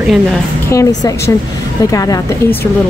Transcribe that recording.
In the candy section, they got out the Easter little